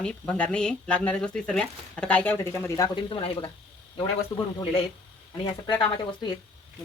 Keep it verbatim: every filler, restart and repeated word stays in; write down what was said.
मी भंगार नाही आहे, लागणाऱ्याच वस्तू आहेत सर्व. आता काय काय होतं त्याच्यामध्ये दाखवते मी तुम्हाला. हे बघा, एवढ्या वस्तू भरून ठेवलेल्या आहेत आणि ह्या सगळ्या कामाच्या वस्तू आहेत.